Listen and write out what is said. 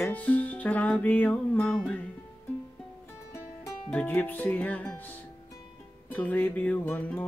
Guess that I'll be on my way. The gypsy has to leave you one more.